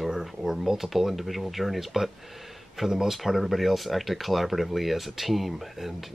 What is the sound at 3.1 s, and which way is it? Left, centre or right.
Speech, centre.